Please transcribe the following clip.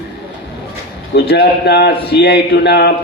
ગુજરાતના સીઆઈટીયુના.